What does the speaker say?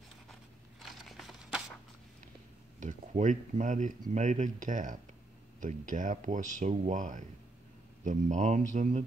The quake made a gap, the gap was so wide. The moms and the